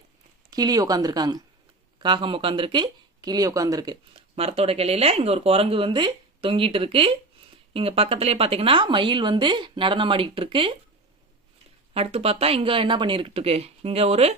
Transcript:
கிளி உட்காந்துருக்காங்க. காகம் உட்காந்துருக்கு, கிளி உட்காந்துருக்கு. மரத்தோட கிளையில இங்க ஒரு குரங்கு வந்து தொங்கிட்டு இருக்கு. இங்க பக்கத்துலேயே பார்த்தீங்கன்னா மயில் வந்து நடனம் ஆடிக்கிட்டு இருக்கு. அடுத்து பார்த்தா இங்க என்ன பண்ணிருக்கிட்டு இருக்கு? இங்க ஒரு